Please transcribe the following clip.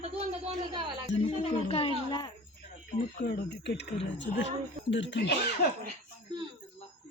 दोनदा दोनदा जावं लागतं. नको काढला. नको काढू, ते कट करायचं. धर धर, थांब.